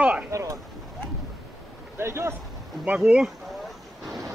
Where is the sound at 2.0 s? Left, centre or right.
Right.